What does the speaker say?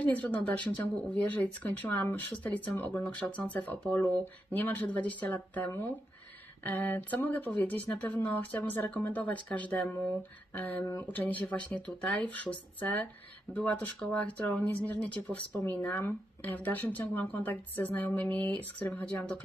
Nie trudno w dalszym ciągu uwierzyć, skończyłam szóste liceum ogólnokształcące w Opolu niemalże 20 lat temu. Co mogę powiedzieć? Na pewno chciałabym zarekomendować każdemu uczenie się właśnie tutaj, w szóstce. Była to szkoła, którą niezmiernie ciepło wspominam. W dalszym ciągu mam kontakt ze znajomymi, z którymi chodziłam do